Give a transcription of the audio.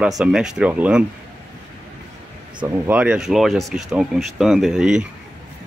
Praça Mestre Orlando. São várias lojas que estão com stand aí.